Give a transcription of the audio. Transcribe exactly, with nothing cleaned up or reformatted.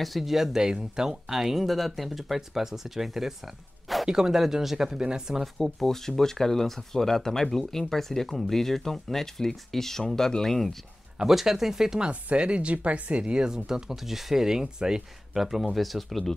E dia dez, então ainda dá tempo de participar se você estiver interessado. E com a medalha de ouro no G K P B nessa semana ficou o post Boticário lança Florata My Blue em parceria com Bridgerton, Netflix e Shondaland. A Boticário tem feito uma série de parcerias um tanto quanto diferentes aí para promover seus produtos.